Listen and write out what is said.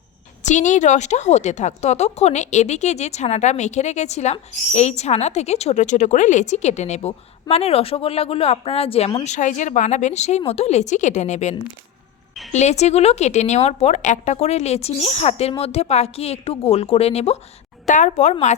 চিনির রসটা হতে থাক, ততক্ষণে এদিকে যে ছানাটা মেখে রেখেছিলাম এই ছানা থেকে ছোট ছোট করে লেচি কেটে নেব। মানে রসগোল্লাগুলো আপনারা যেমন সাইজের বানাবেন সেই মতো লেচি কেটে নেবেন। লেচিগুলো কেটে নেওয়ার পর একটা করে লেচি নিয়ে হাতের মধ্যে পাকিয়ে একটু গোল করে নেব। তারপর।